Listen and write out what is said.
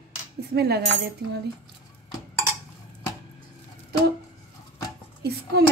इसमें लगा देती हूँ अभी। तो इसको मैं।